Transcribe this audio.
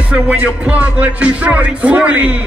When your plug let you shorty 20.